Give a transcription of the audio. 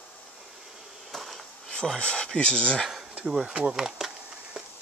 Five pieces of 2x4 by.